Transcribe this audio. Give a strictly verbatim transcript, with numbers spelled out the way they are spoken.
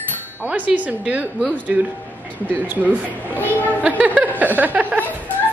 I wanna see some dude moves, dude. Some dudes move.